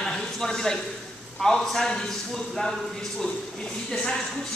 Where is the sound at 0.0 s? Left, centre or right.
Centre.